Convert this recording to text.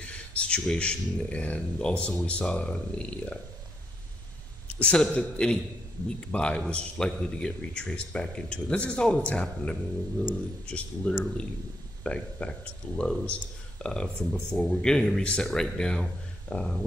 situation, and also we saw on the setup that any weak buy was likely to get retraced back into it. And this is all that's happened. I mean, we really just literally back to the lows from before. We're getting a reset right now.